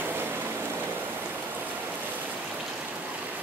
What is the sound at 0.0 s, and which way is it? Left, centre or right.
Vehicle, right.